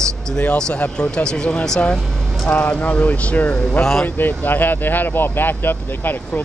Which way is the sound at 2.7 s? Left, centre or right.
Left.